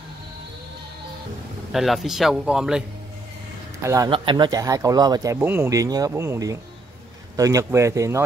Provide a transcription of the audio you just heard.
Đây là phía sau của con âm ly. Hay là em nó chạy hai cầu loa và chạy 4 nguồn điện nha, 4 nguồn điện. Từ Nhật về thì nó.